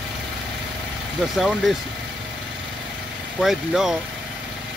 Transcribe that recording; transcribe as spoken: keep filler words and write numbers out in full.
The sound is quite low.